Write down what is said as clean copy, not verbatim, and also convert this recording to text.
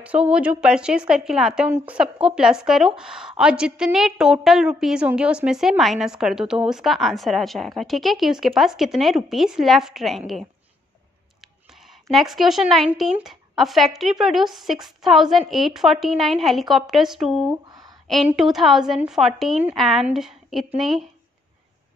सो वो जो परचेज करके लाते हैं उन सबको प्लस करो और जितने टोटल रुपीज़ होंगे उसमें से माइनस कर दो, तो उसका आंसर आ जाएगा, ठीक है, कि उसके पास कितने रुपीज़ लेफ्ट रहेंगे। Next question 19th, a factory produce 6,849 helicopters in 2014 and इतने।